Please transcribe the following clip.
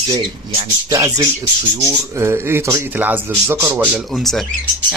إزاي؟ يعني بتعزل الطيور، إيه طريقة العزل، الذكر ولا الأنثى؟